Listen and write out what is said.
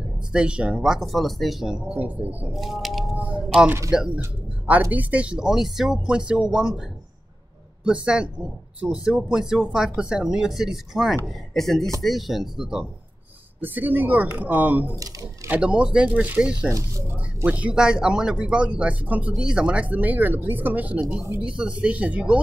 Station, Rockefeller Station, train station. Out of these stations, only 0.01% to 0.05% of New York City's crime is in these stations. The city of New York, and the most dangerous station, which you guys, I'm gonna reroute you guys to come to these. I'm gonna ask the mayor and the police commissioner. These are the stations you go.